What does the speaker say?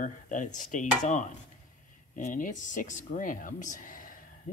That it stays on. And it's 6 grams.